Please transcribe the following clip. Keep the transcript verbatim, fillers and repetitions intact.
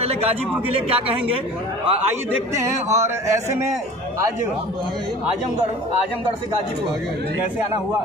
पहले गाजीपुर के लिए क्या कहेंगे, आइए देखते हैं। और ऐसे में आज आजमगढ़ आजमगढ़ से गाजीपुर कैसे आना हुआ?